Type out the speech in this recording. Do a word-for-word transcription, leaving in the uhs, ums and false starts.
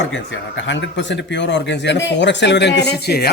ഓർഗൻസിയാണ് കേട്ടോ. Hundred percent pure ഓർഗൻസിയാണ്. Four X L വരെ നിങ്ങൾക്ക് സ്റ്റിച്ച് ചെയ്യാം.